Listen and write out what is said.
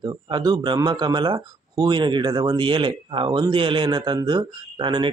ಅದು ಬ್ರಹ್ಮಕಮಲ ಹೂವಿನ ಗಿಡದ ಒಂದು ಎಲೆ. ಆ ಒಂದು ಎಲೆಯನ್ನು ತಂದು ನಾನು.